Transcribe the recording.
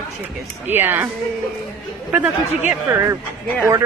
Chickens. Yeah. But that's what you get for ordering.